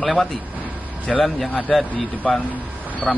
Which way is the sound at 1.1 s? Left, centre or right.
Centre.